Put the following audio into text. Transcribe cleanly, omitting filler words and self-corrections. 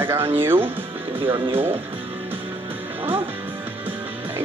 On you. You can be our mule. Huh?